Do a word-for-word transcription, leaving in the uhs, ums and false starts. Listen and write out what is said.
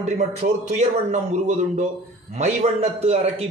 மற்றோர் துயர் வண்ணம் உருவதுண்டோ மைவண்ணத்து அரக்கி.